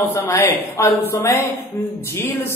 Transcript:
मौसम है और उस समय झील।